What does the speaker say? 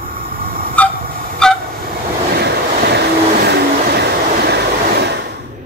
(no speech)